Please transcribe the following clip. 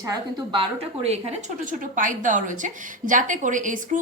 এছাড়াও কিন্তু 12টা করে এখানে ছোট ছোট পাইপ দেওয়া রয়েছে, যাতে করে এই স্ক্রু